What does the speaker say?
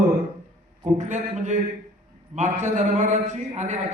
कुठल्याच म्हणजे मागच्या दरबाराची आणि.